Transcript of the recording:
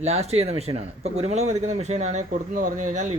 Last ചെയ്യുന്ന മെഷീനാണ്. ഇപ്പോൾ കുരുമുളക് മെതിക്കുന്ന മെഷീനാണെങ്കിൽ കൊടുത്തെന്ന് പറഞ്ഞു കഴിഞ്ഞാൽ.